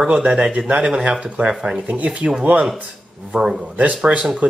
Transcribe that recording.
Virgo, that I did not even have to clarify anything. If you want, Virgo, this person could